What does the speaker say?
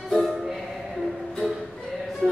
Despair. There's